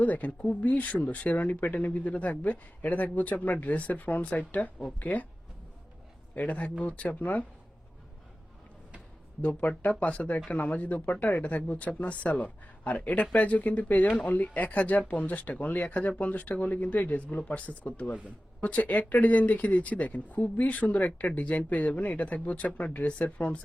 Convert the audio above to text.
দেখেন খুবই সুন্দর শেরওয়ানি প্যাটার্নের ভিতরে থাকবে। এটা থাকবে হচ্ছে আপনার ড্রেসের ফ্রন্ট সাইডটা। ওকে, এটা থাকবে হচ্ছে আপনার দোপাট্টা, পাঁচ হাতের একটা নামাজি দোপাট্টা। আর এটা থাকবে হচ্ছে আপনার স্যালোয়ার। আর এটা প্রাইসও কিন্তু পেয়ে যাবেন অনলি 1050 টাকা। অনলি 1050 টাকা হলে কিন্তু এই ড্রেসগুলো পারচেস করতে পারবেন। হচ্ছে একটা ডিজাইন দেখিয়ে দিচ্ছি, দেখেন খুবই সুন্দর একটা ডিজাইন পেয়ে যাবেন। এটা থাকবে হচ্ছে আপনার ড্রেসের ফ্রন্ট।